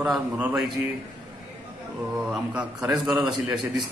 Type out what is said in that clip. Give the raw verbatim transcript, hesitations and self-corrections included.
मनोहरभाईची आमकां खरेंच गरज आशिल्ली अशें दिसता.